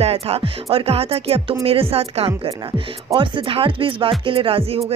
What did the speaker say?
था और कहा था कि अब तुम मेरे साथ काम करना, और सिद्धार्थ भी इस बात के लिए राजी हो गए।